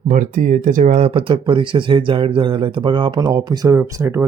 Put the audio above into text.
भरती आहे, त्याच्या वेळापत्रक परीक्षेस हे जाहीर झालेलं आहे. तर बघा, आपण ऑफिशियल वेबसाईटवर.